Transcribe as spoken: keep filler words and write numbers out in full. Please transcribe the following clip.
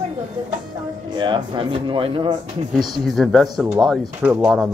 Yeah, I mean, why not? He's, he's invested a lot. He's put a lot on.